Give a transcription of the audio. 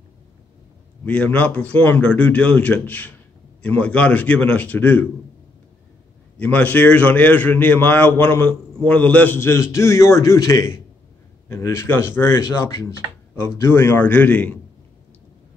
We have not performed our due diligence in what God has given us to do. In my series on Ezra and Nehemiah, one of the lessons is do your duty, and I discuss various options of doing our duty.